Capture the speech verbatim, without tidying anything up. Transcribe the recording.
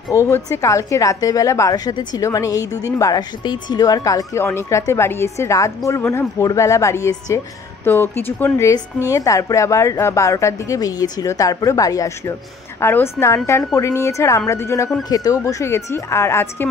ও হচ্ছে কালকে রাতের বেলা বারাসাতে ছিল, মানে এই দুদিন বারাসাতেই ছিল, আর কালকে অনেক রাতে বাড়ি এসেছে, রাত বলবো না ভোরবেলা বাড়ি এসছে। তো কিছুক্ষণ রেস্ট নিয়ে তারপরে আবার বারোটার দিকে বেরিয়েছিল, তারপরে বাড়ি আসলো। আর ও স্নান টান করে নিয়েছে, আর আমরা দুজন এখন খেতেও বসে গেছি। আর আজকে।